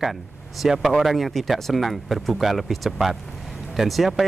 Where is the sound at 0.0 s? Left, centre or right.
Centre.